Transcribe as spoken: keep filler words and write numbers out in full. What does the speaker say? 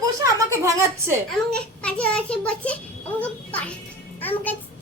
বসে আমাকে ভাঙাচ্ছে। আমাকে পাশে পাশে বসে আমাকে পা- আমাকে।